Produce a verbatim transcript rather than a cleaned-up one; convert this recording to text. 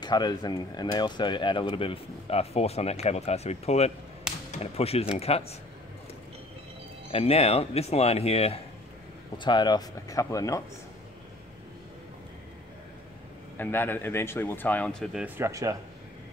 Cutters, and, and they also add a little bit of uh, force on that cable tie. So we pull it and it pushes and cuts. And now this line here will tie it off a couple of knots, and that eventually will tie onto the structure.